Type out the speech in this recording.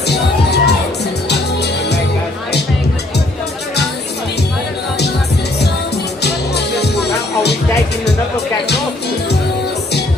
Now, are we taking the knuckle cats off?